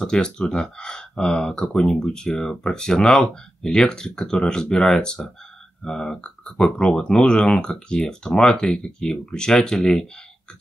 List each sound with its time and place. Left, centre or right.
0.0 s speech: centre